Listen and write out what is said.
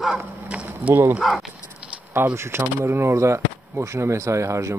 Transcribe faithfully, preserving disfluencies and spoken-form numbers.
Bulalım. Abi şu çamların orada boşuna mesai harcama.